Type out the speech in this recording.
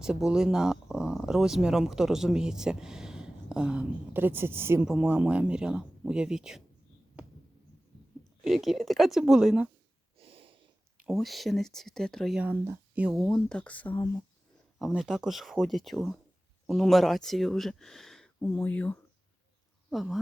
Цибулина розміром, хто розуміється, 37, по-моєму, я міряла. Уявіть. Які така цибулина. Ось ще не цвіте троянда. І он так само. А вони також входять у нумерацію вже у мою.